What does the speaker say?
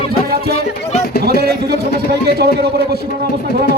যাচ্ছে। আমাদের এই দুজন সন্ন্যাসী ভাইকে চড়কের ওপরে বসে অবস্থা ঘোরানো।